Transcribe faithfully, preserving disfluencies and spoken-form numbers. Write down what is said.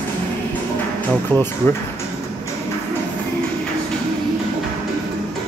How close grip.